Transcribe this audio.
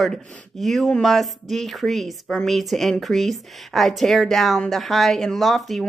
You must decrease for me to increase. I tear down the high and lofty